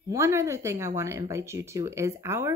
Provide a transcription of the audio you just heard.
One other thing I want to invite you to is our